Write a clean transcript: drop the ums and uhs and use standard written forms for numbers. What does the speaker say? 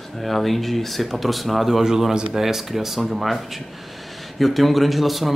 Além de ser patrocinado, eu ajudo nas ideias, criação de marketing. E eu tenho um grande relacionamento.